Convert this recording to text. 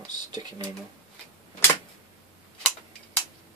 Not sticking anymore.